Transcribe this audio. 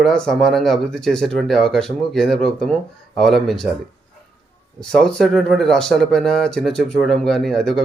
కూడా సమానంగా అభివృద్ధి చేసేటువంటి అవకాశము కేంద్ర ప్రభుత్వము అవలంబించాలి. సౌత్ సైడ్ ఉన్నటువంటి రాష్ట్రాలపైన చిన్న చూపు చూడడం కానీ అదొక.